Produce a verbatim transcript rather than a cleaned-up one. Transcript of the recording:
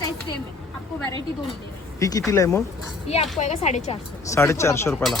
Size same है, आपको variety दो मिलेगी. ही कितीला आहे मग? ये आपको आएगा साढ़े चार सौ. साडेचारशे रुपयाला.